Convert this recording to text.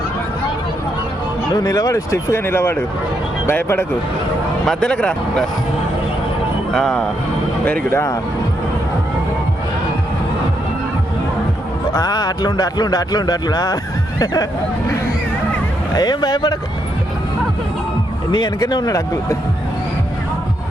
నువ్వు నిలబడు, స్టిఫ్గా నిలబడు, భయపడకు. మధ్యలోకి రా. Very good. అట్లా ఉండు, అట్లా ఉండు, అట్లా ఉండు, అట్లా. ఏం భయపడకు, నీ వెనకనే ఉన్నాడు అంకుల్.